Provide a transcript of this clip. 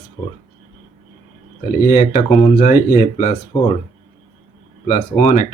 4। তাহলে এ একটা কমন যায়, a plus 4 plus 1 একটা।